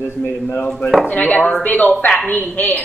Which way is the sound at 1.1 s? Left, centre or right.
Left.